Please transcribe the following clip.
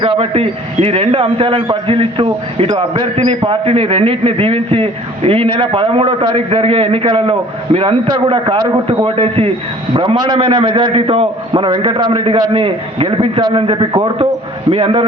కాబట్టి ఈ రెండు అంశాలను పరిశీలిస్తూ ఇటు అభ్యర్థిని, పార్టీని రెండింటిని దీవించి ఈ నెల 13వ తారీఖు జరిగే ఎన్నికలలో మీరంతా కూడా కారు గుర్తుకు ఓటేసి బ్రహ్మాండమైన మెజార్టీతో మన వెంకట్రామరెడ్డి గారిని గెలిపించాలని చెప్పి కోరుతూ మీ అందరూ.